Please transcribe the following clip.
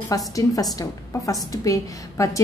First in first out. இப்போ first purchase.